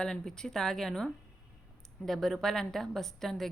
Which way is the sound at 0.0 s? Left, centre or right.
Centre.